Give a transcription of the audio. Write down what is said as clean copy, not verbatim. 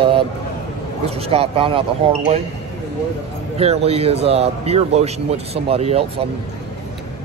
Mr. Scott found out the hard way. Apparently his beard lotion went to somebody else. I'm